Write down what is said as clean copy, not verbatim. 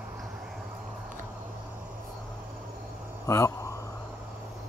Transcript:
Well,